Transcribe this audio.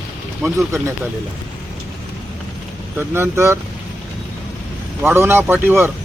मंजूर करण्यात आलेला आहे. तदनंतर वाढवणा पाटीवर.